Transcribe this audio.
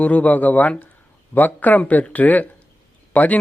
குரு பகவான் வக்ரம் பெற்று.